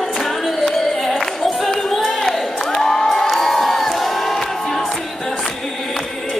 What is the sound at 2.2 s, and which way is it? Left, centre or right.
Crowd, centre.